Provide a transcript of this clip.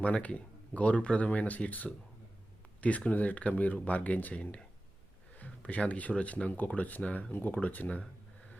మనకి గౌరవప్రదమైన సీట్స్ తీసుకునేటట్టుగా మీరు బార్గెన్ చేయండి. ప్రశాంత్ కిషోర్ వచ్చినా, ఇంకొకడు వచ్చినా, ఇంకొకడు వచ్చినా.